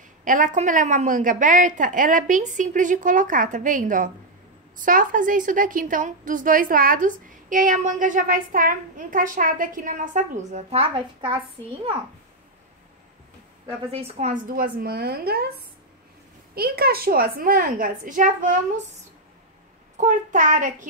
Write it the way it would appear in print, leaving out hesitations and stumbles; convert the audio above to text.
Ela, como ela é uma manga aberta, ela é bem simples de colocar, tá vendo, ó? Só fazer isso daqui, então, dos dois lados, e aí a manga já vai estar encaixada aqui na nossa blusa, tá? Vai ficar assim, ó. Vai fazer isso com as duas mangas. Encaixou as mangas, já vamos cortar aqui.